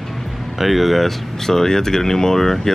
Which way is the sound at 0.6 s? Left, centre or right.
Centre.